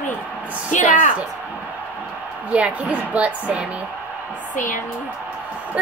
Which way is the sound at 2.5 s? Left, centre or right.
Centre.